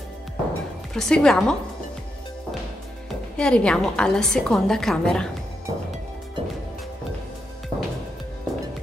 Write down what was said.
Proseguiamo e arriviamo alla seconda camera.